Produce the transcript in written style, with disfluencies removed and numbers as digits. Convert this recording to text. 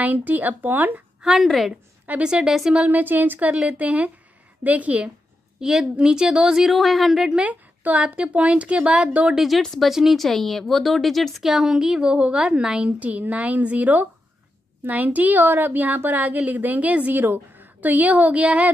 90/100। अब इसे डेसिमल में चेंज कर लेते हैं। देखिए ये नीचे दो ज़ीरो हैं 100 में, तो आपके पॉइंट के बाद दो डिजिट्स बचनी चाहिए। वो दो डिजिट्स क्या होंगी, वो होगा 90, 90 90, और अब यहाँ पर आगे लिख देंगे 0। तो ये हो गया है।